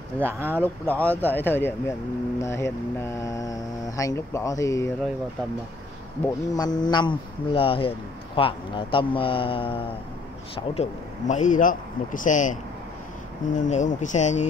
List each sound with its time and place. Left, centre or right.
0.2 s speech: centre
0.8 s speech: centre
6.2 s a man's voice: centre